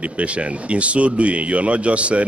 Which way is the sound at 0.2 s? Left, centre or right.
Right.